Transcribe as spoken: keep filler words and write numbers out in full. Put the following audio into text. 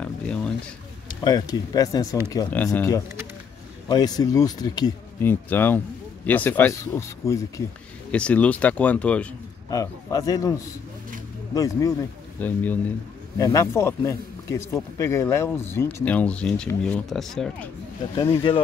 Saber onde. Olha aqui, presta atenção aqui, ó. Uhum. Esse aqui, ó. Olha esse lustre aqui. Então, e esse faz... as, As, as coisas aqui. Esse lustre tá quanto hoje? Ah, faz ele uns dois mil, né? Dois mil nele. É, na foto, né? Porque se for pra pegar ele lá é uns vinte, né? É uns vinte mil, tá certo. Tá tendo envelope.